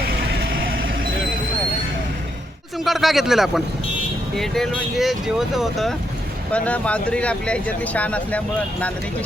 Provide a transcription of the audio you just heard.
SIM card का घेतलेलं आपण? एअरटेल म्हणजे जिओचं होतं, पण माधुरी आपल्या ह्याच्यातली शान असल्यामुळं, नांदणीची.